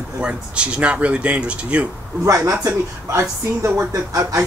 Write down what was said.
Or she's not really dangerous to you. Right, not to me. I've seen the work that I